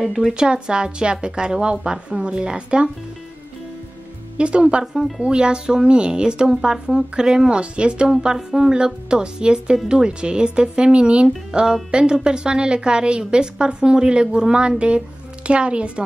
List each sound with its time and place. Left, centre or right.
0.0 s speech: centre
0.3 s speech: centre
4.4 s speech: right
8.1 s speech: centre